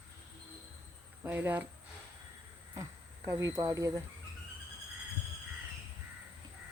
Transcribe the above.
വയലാർ കവി പാടിയത്.